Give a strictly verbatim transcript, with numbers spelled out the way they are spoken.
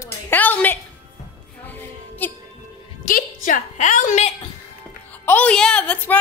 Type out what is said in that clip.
Helmet! Get, get your helmet! Oh yeah, that's right.